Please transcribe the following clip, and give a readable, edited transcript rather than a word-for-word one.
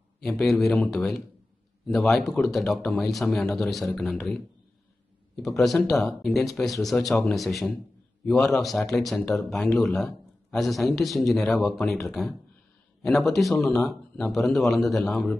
என் பேர் வீரமுத்துவேல். இந்த வாய்ப்பு கொடுத்த டாக்டர் மயில்சாமி அண்ணாதுரை சாருக்கு நன்றி. இப்போ ப்ரெசென்ட்டாக Indian Space Research Organisation UR Rao Satellite Centre பெங்களூரில் as a scientist இன்ஜினியராக ஒர்க் பண்ணிகிட்ருக்கேன். என்னை பற்றி சொல்லணுன்னா, நான் பிறந்து வளர்ந்ததெல்லாம்.